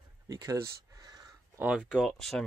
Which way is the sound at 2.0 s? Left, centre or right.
Centre.